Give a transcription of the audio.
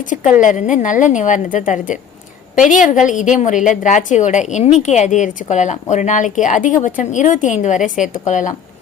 சிக்கல்ல இருந்து நல்ல நிவாரணத்தை தருது. பெரியவர்கள் இதே முறையில் திராட்சையோட எண்ணிக்கையை அதிகரித்து கொள்ளலாம். ஒரு நாளைக்கு அதிகபட்சம் 25 வரை சேர்த்து கொள்ளலாம்.